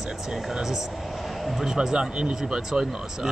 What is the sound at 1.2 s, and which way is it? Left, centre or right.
Vehicle, centre.